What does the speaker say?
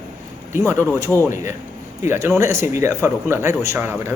ဒီမှာတော်တော်ချောနေတယ်သိလား။ကျွန်တော်နဲ့အဆင်ပြေတဲ့ effect တော့ခုနလိုက်တော့ရှာတာပဲ။